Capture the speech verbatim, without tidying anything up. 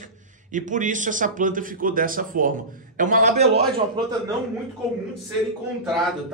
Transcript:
E por isso essa planta ficou dessa forma. É uma labeloide, uma planta não muito comum de ser encontrada, tá?